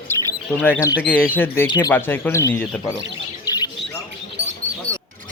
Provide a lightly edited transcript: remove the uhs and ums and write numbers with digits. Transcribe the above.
তোমরা এখান থেকে এসে দেখে বাছাই করে নিয়ে যেতে পারো।